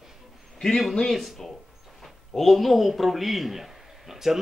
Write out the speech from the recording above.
Керівництво головного управління.